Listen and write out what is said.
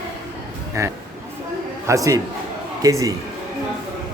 হ্যাঁ, হাসিব কেজি।